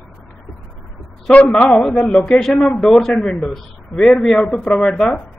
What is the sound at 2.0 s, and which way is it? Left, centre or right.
Speech, centre.